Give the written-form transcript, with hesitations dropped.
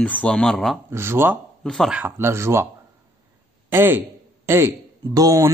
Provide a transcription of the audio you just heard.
Une fois مرة، joie الفرحة، la joie. Est donné.